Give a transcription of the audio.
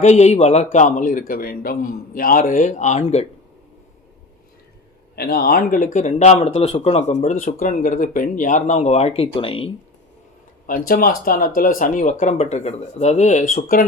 பகையை வளர்க்காமல் இருக்க வேண்டும். யாரு? ஆண்கள். ஏன்னா ஆண்களுக்கு ரெண்டாம் இடத்துல சுக்கிரன் உட்காரும் பொழுது சுக்கிரன்கிறது பெண், யாருன்னா உங்கள் வாழ்க்கை துணை. பஞ்சமாஸ்தானத்தில் சனி வக்கரம் பெற்றிருக்கிறது. அதாவது சுக்கிரன்.